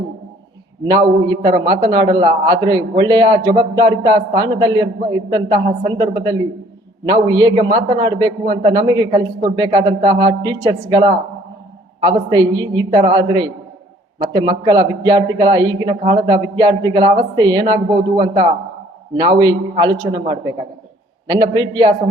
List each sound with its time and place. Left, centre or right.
0.9 s a man's voice: centre